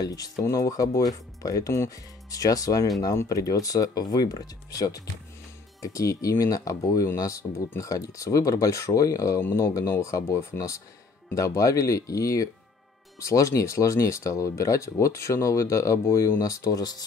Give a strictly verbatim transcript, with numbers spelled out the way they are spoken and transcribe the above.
Количество новых обоев, поэтому сейчас с вами нам придется выбрать все-таки, какие именно обои у нас будут находиться. Выбор большой, много новых обоев у нас добавили, и сложнее, сложнее стало выбирать. Вот еще новые обои у нас тоже.